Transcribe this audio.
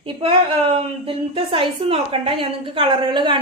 ഇപ്പോൾ ഇതിലത്തെ സൈസ് നോക്കണ്ട, ഞാൻ നിങ്ങൾക്ക് കളറുകൾ.